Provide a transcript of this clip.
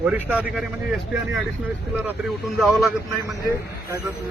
वरिष्ठ अधिकारी म्हणजे SP आणि ॲडिशनल SPला रात्री उठून जावं लागत नाही म्हणजे काय?